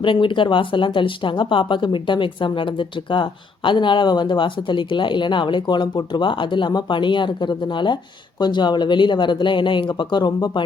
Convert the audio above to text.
அப்புறம் எங்கள் வீட்டுக்கார் வாசல்லாம் தெளிச்சிட்டாங்க. பாப்பாவுக்கு mid term exam நடந்துட்டுருக்கா, அதனால அவள் வந்து வாசல் தெளிக்கல. இல்லைன்னா அவளே கோலம் போட்டுருவா. அது இல்லாமல் பனியாக இருக்கிறதுனால கொஞ்சம் அவளை வெளியில் வரதில்ல. ஏன்னா எங்கள் பக்கம் ரொம்ப